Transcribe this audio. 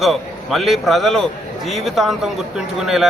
మళ్ళీ ప్రజలు జీవితాంతం గుర్తుంచుకునేలా.